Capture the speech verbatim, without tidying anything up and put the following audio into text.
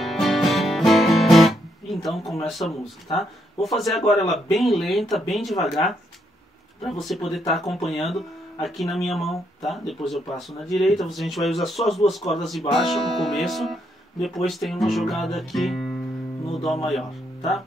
Então começa a música, tá? Vou fazer agora ela bem lenta, bem devagar, para você poder estar acompanhando aqui na minha mão, tá? Depois eu passo na direita, a gente vai usar só as duas cordas de baixo no começo, depois tem uma jogada aqui no Dó maior, tá?